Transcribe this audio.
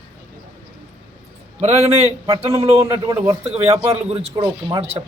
మరి అలాగనే పట్టణంలో ఉన్నటువంటి వర్తక వ్యాపారుల గురించి కూడా ఒక మాట చెప్ప.